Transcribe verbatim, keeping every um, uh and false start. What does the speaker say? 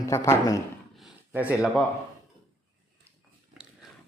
สักพักหนึ่ง แล้วเสร็จแล้วก็